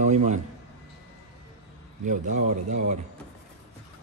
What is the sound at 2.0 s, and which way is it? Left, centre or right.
Speech, right.